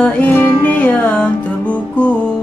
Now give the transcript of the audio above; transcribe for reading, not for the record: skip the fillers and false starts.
Ini yang terbuku.